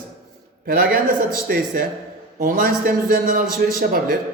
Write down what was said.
Perakende satışta ise online sistem üzerinden alışveriş yapabilir.